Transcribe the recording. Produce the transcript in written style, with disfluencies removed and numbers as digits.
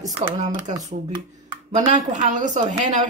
Iska cunaa markaas suubiyo. Banaanka waxaan laga soo waxeynaa.